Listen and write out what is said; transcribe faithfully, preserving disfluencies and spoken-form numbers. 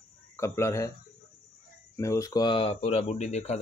Coupler है। मैं उसको पूरा बॉडी दिखा।